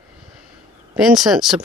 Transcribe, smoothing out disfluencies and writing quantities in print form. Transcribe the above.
Vincent.